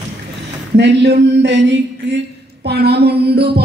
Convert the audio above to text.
നെല്ലുണ്ടെനിക്ക് പണമുണ്ടു.